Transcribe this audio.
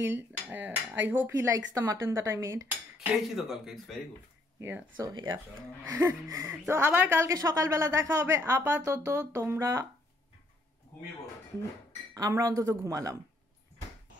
I hope he likes the mutton that I made. খেয়েছি তো কালকে, it's very good. Yeah, so yeah. তো আবার কালকে সকালবেলা দেখা হবে। আপাতত তোমরা ঘুমিয়ে পড়ো। আমরা অন্তত ঘুমালাম।